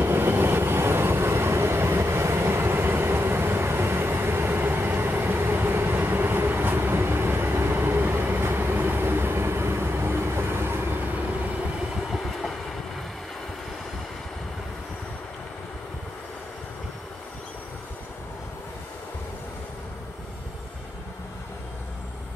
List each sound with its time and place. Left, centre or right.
0.0 s train: right
12.1 s train: centre